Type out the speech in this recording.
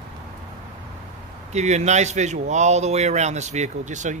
Give you a nice visual all the way around this vehicle, just so you